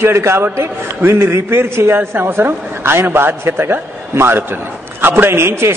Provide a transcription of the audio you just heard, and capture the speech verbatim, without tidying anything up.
కాబట్టి వీడిని రిపేర్ చేయాల్సిన అవసరం ఆయన బాధ్యతగా మారుతుంది. అప్పుడు ఆయన ఏం చేస్తాడు?